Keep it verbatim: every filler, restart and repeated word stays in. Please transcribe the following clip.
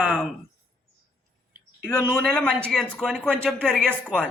ఇక నూనెలో మంచిగా ఎంచుకొని కొంచెం పెరిగేసుకోవాలి.